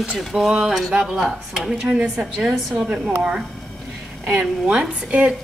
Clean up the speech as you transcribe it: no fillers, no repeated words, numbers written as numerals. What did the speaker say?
To boil and bubble up. So let me turn this up just a little bit more. And once it